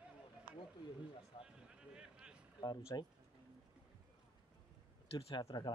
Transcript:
वो तो यही साथ में। चाहिँ तीर्थयात्राका।